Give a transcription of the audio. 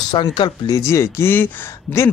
संकल्प लीजिए कि दिन।